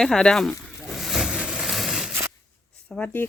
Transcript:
ค่ะดำ สวัสดี